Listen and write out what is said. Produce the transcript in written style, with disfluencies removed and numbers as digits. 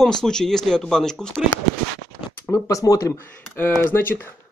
Любом случае, если эту баночку вскрыть, мы посмотрим, значит,